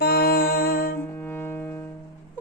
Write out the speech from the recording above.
Pa.